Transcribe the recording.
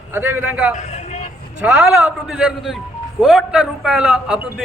అదేవిధంగా చాలా అభివృద్ధి జరుగుతుంది. కోట్ల రూపాయల అభివృద్ధి.